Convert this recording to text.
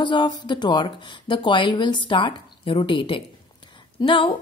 Of the torque, the coil will start rotating. Now,